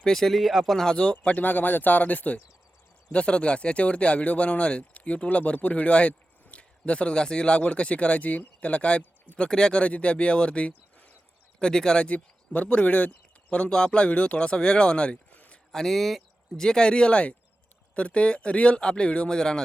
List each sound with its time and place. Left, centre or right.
0.0 s speech: centre
0.9 s speech: centre
1.1 s speech: left
3.1 s speech: left
9.4 s speech: centre
9.8 s speech: left
11.6 s speech: centre
12.0 s speech: left
15.7 s speech: centre
16.6 s speech: centre
19.4 s speech: centre